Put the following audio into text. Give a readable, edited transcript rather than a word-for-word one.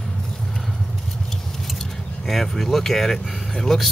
And if we look at it, it looks